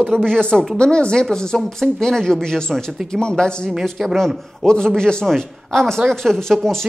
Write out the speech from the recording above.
Outra objeção, estou dando um exemplo, assim, são centenas de objeções, você tem que mandar esses e-mails quebrando. Outras objeções, ah, mas será que se eu consigo